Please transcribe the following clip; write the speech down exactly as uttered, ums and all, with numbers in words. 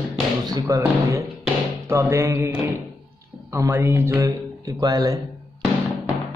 दूसरी कॉइल रख दी है। तो आप देखेंगे कि हमारी जो कॉइल है।